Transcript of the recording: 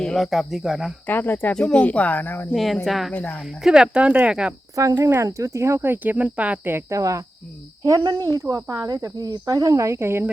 เรากลับดีกว่านะ กลับแล้วจ้า ชั่วโมงกว่านะวันนี้ แม่นจ้ะ ไม่นานนะ คือแบบตอนแรกอะฟังทั้งนั้นจุดที่เขาเคยเก็บมันปลาแตกแต่ว่า อืม เห็ดมันมีทั่วป่าเลยจ้ะพี่ไปทางไหนก็เห็น